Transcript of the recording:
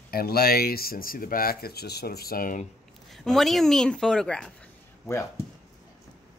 And lace, and see the back, it's just sort of sewn. And what do you mean photograph? Well,